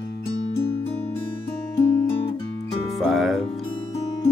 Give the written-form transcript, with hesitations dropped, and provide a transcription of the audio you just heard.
To the 5.